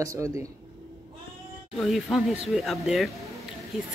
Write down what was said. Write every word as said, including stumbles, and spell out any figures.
That's all day. So he found his way up there. He